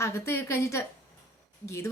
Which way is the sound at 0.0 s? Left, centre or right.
Left.